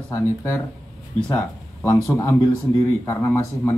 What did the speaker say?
Saniter bisa langsung ambil sendiri karena masih.